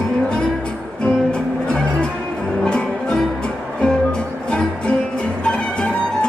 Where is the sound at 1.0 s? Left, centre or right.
Left.